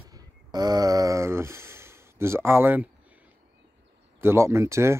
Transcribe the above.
There's Alan, the allotment here.